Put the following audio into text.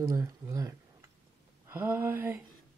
Look at that. Hi.